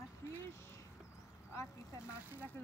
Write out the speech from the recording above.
Aqui, aqui isso é macio, daquele.